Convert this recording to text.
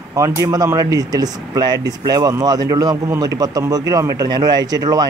On ചെയ്യുമ്പോൾ നമ്മുടെ digital display വന്നു. അതിന്റെ ഉള്ളിൽ നമുക്ക് 319 കിലോമീറ്റർ, ഞാൻ ഒരാഴ്ചയായിട്ടുള്ള.